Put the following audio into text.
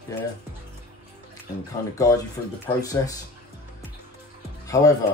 Yeah, and kind of guide you through the process. However,